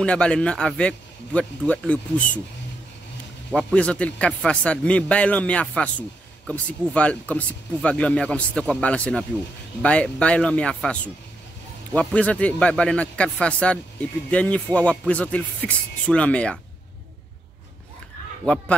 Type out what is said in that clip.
A balèn nan avèk dwèt lepous ou. W ap prezante l kat fasad, men bay lanmè a fas ou. Kòmsi pou vag lanmè a, kòmsi tankou ap balanse nan pye w. Bay lanmè a fas ou. W ap prezante bay balèn nan kat fasad, epi dènye fwa w ap prezante l fiks sou lanmè a. W ap.